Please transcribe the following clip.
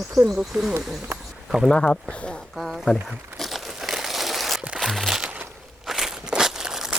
ขึ้นก็ขึ้นหมดเลย ขอบคุณมากครับ จ้ะครับ สวัสดีครับ